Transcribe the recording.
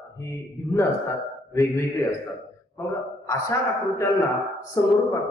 ही भिन्न असतात, वेगवेगळी असतात. मग अशा आकृत्यांना समरूप.